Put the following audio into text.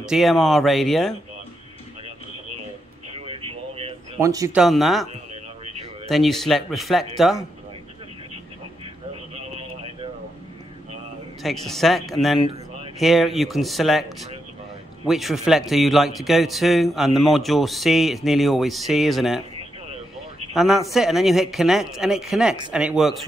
DMR radio. Once you've done that, then you select reflector. Takes a sec, and then here you can select which reflector you'd like to go to, and the module C, it's nearly always C, isn't it? And that's it, and then you hit connect, and it connects, and it works.